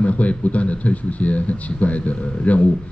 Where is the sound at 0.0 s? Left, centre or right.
Left.